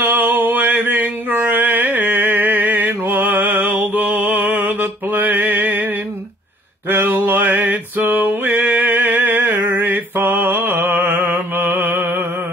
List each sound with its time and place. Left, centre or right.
0.0 s mantra: right
7.1 s music: right